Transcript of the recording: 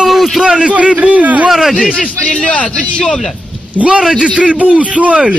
Вы устроили стрельбу в городе? Слышишь, стрелять? Вы чё, блядь? В городе стрельбу устроили!